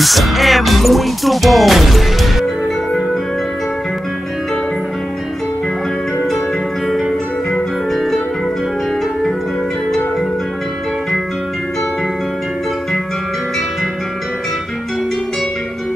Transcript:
É muito bom.